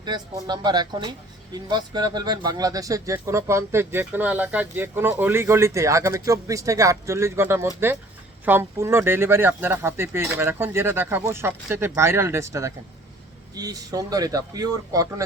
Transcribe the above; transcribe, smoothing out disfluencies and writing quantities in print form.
Dress, phone number এখনই inbox করে ফেলবেন। বাংলাদেশের যে কোনো প্রান্তে, যে কোনো এলাকায়, যে কোনো অলিগলিতে আগামী 24 থেকে 48 ঘন্টার মধ্যে সম্পূর্ণ ডেলিভারি আপনারা হাতে পেয়ে যাবেন। এখন যেটা দেখাবো সবচেয়ে ভাইরাল ড্রেসটা দেখেন কি সুন্দর, এটা পিওর কটনে।